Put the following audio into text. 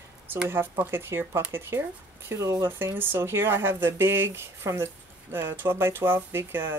So we have pocket here, pocket here, a few little things. So here I have the big from the 12 by 12 big